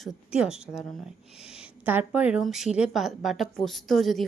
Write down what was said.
সত্যি অসাধারণ হয়। তারপর এরকম শিলে বাটা পোস্ত যদি।